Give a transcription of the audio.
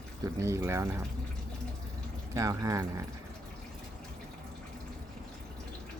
จุดนี้อีกแล้วนะครับ 95 นะฮะ